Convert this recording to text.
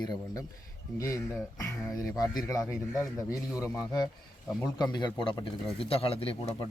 வேண்டும். இங்கே இதில் பார்த்தீர்களாக இருந்தால் இந்த வேலியோரமாக முள்கம்பிகள் போடப்பட்டிருக்கிறது. யுத்த காலத்திலே போடப்பட்ட.